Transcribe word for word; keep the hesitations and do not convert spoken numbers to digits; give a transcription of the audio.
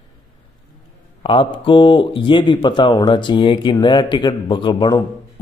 आपको ये भी पता होना चाहिए कि नया टिकट बनो।